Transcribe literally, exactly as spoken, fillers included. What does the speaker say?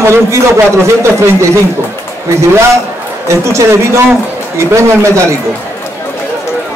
De un kilo cuatrocientos treinta y cinco. Recibirá estuche de vino y premio en metálico.